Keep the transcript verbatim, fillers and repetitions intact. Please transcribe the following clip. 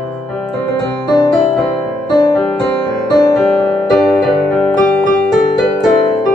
(no speech)